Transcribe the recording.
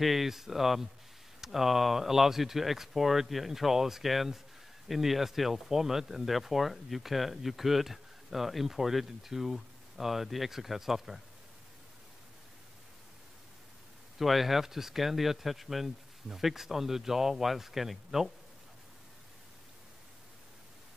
Case allows you to export your intraoral scans in the STL format, and therefore you could import it into the exocad software. Do I have to scan the attachment No. fixed on the jaw while scanning? No.